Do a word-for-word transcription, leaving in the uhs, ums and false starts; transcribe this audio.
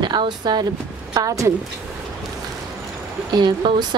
The outside button, yeah, both.